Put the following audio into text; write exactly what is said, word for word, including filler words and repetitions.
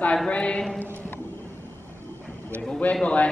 Side rein. Wiggle, wiggle.